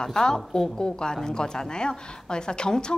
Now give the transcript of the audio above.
그쵸. 오고 가는 거잖아요. 그래서 경청.